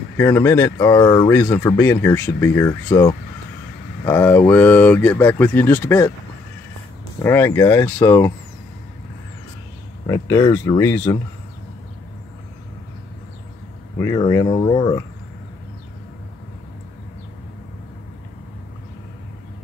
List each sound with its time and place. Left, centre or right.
0.2 s speech: centre
7.2 s speech: centre
10.0 s speech: centre
13.9 s speech: centre